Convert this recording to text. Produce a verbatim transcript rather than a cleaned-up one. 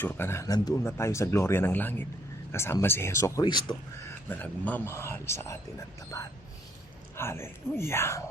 Ka na. Nandoon na tayo sa gloria ng langit. Kasama si Hesu Kristo na nagmamahal sa atin ng tapat. Hallelujah!